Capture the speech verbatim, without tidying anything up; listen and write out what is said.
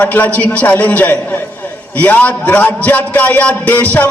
पाटलाची challenge आहे. या राज्यात का, या देशा.